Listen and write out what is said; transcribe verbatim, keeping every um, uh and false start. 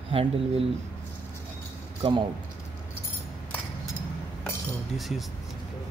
Handle will come out. So this is.